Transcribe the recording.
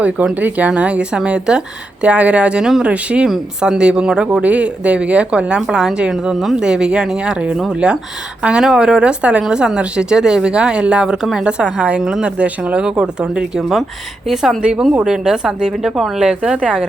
പോയിക്കൊണ്ടിരിക്കുകയാണ്. ഈ സമയത്ത് ത്യാഗരാജനും ഋഷിയും സന്ദീപും കൂടെ കൂടി ദേവികയെ കൊല്ലാൻ പ്ലാൻ ചെയ്യണതൊന്നും ദേവികയാണെങ്കിൽ അറിയണമില്ല. അങ്ങനെ ഓരോരോ സ്ഥലങ്ങൾ സന്ദർശിച്ച് ദേവിക എല്ലാവർക്കും വേണ്ട സഹായങ്ങളും നിർദ്ദേശങ്ങളൊക്കെ കൊടുത്തുകൊണ്ടിരിക്കുമ്പം ഈ സന്ദീപും കൂടിയുണ്ട്. സന്ദീപിന്റെ ഫോണിലേക്ക്.